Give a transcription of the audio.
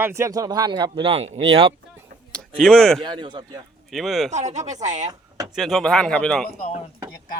บ้านเซียนชนประท่านครับพี่น้องนี่ครับ ฝีมือ เกียร์นี่สอบเกียร์ ฝีมือ ตอนนั้นก็ไปใส่อะ เซียนชนประท่านครับพี่น้อง เกียร์